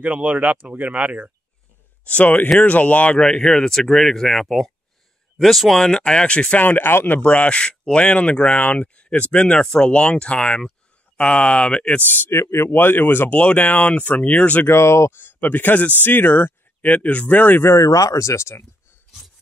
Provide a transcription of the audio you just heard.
Get them loaded up and we'll get them out of here. So here's a log right here that's a great example. This one I actually found out in the brush, laying on the ground. It's been there for a long time. It was a blowdown from years ago, but because it's cedar, it is very, very rot resistant.